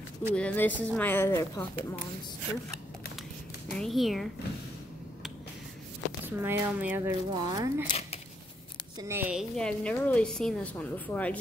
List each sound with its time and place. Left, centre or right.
0.4 s speech: centre
3.7 s a woman's voice: centre
6.2 s speech: centre
7.8 s a sound: left
8.9 s a woman's voice: centre